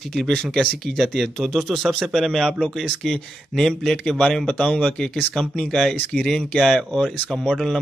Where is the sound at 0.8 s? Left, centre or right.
Centre.